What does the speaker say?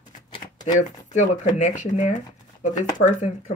There's still a connection there, but this person